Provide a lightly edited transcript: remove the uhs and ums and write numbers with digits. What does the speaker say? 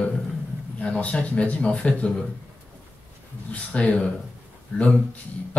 Il y a un ancien qui m'a dit, mais en fait, vous serez l'homme qui